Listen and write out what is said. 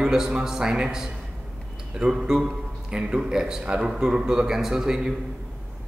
મોડ્યુલસમાં sin x root two into x. આ root two root two તો cancel થઈ ગયું.